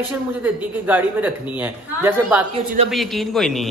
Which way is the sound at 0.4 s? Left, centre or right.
Centre.